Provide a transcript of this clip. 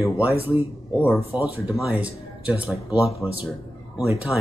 Wisely or fall to demise just like Blockbuster. Only time.